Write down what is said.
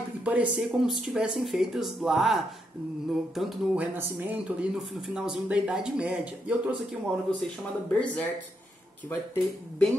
E parecer como se estivessem feitas lá, tanto no Renascimento, ali no finalzinho da Idade Média. E eu trouxe aqui uma obra para vocês chamada Berserk, que vai ter bem